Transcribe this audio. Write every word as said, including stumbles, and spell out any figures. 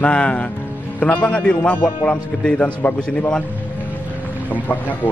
Nah, kenapa nggak di rumah buat kolam segede dan sebagus ini, Paman? Tempatnya kurang.